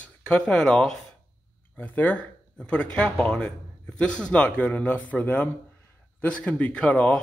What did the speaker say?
Cut that off right there and put a cap on it. If this is not good enough for them, this can be cut off.